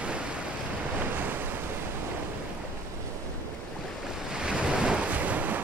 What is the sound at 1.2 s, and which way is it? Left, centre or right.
Waves, right.